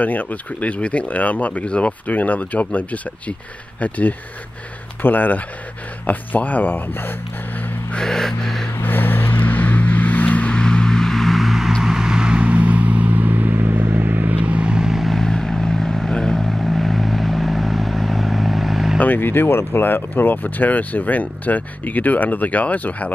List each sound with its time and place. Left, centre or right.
0.0 s speech: left
7.9 s music: centre
8.8 s vehicle: left
10.5 s vehicle: centre
15.2 s vehicle: centre
18.9 s speech: left